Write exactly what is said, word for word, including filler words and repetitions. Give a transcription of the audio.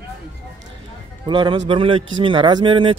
Bularimiz bir million ikki yuz mingdan. Razmeri necha?